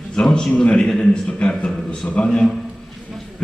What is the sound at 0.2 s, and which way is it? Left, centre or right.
A man's voice, centre.